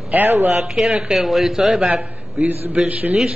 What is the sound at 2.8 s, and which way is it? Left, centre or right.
Speech, right.